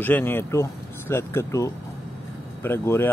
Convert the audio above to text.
Положението, след като прегоря.